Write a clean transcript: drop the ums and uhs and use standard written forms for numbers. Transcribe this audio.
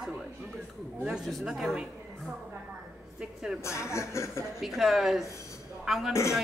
To it. Okay, cool. Listen, look at me. Stick to the plan. Because I'm gonna be on.